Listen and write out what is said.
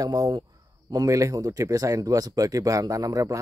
Yang mau memilih untuk DP N2 sebagai bahan tanam.